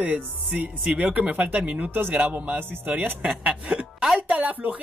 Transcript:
Si veo que me faltan minutos, grabo más historias. ¡Alta la flojera!